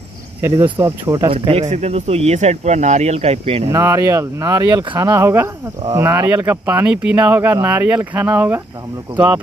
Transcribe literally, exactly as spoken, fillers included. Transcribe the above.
चलिए दोस्तों आप छोटा और देख सकते हैं दोस्तों ये साइड पूरा नारियल का ही पेड़ है। नारियल नारियल खाना होगा, तो नारियल का पानी पीना होगा, नारियल खाना होगा। तो हम लोग को तो आप।